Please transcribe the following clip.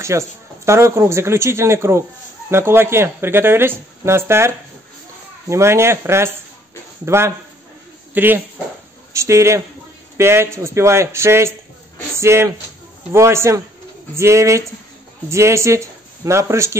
Сейчас. Второй круг, заключительный круг. На кулаки. Приготовились? На старт. Внимание. Раз, два, три, четыре, пять. Успевай. 6, 7, 8, 9, 10. На прыжки.